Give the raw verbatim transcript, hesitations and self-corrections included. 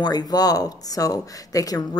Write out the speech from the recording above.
More evolved, so they can